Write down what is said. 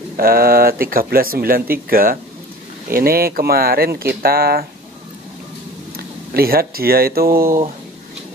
1393 ini kemarin kita lihat dia itu.